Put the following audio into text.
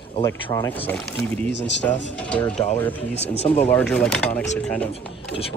Electronics like DVDs and stuff, they're $1 a piece. And some of the larger electronics are kind of just